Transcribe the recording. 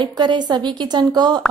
करें सभी किचन को।